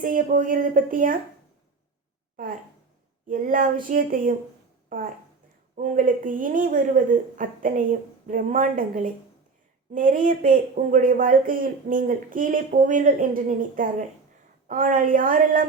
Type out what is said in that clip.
செய்ய போகிறது பத்தியா? பார், எல்லா விஷயத்தையும் பார். உங்களுக்கு இனி வருவது அத்தனையும் பிரம்மாண்டங்களே. நிறைய பேர் உங்களுடைய வாழ்க்கையில் நீங்கள் கீழே போவீர்கள் என்று நினைத்தார்கள். ஆனால் யாரெல்லாம்